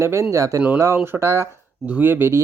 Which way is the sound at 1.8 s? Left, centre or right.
Centre.